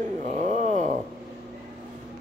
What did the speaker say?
Oh.